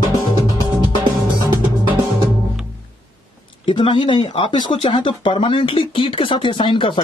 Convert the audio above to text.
इतना ही नहीं, आप इसको चाहें तो परमानेंटली कीट के साथ असाइन कर सकते।